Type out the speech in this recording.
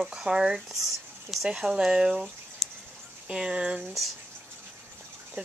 Cards. They say hello, and the